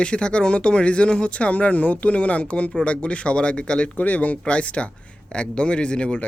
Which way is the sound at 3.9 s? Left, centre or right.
Left.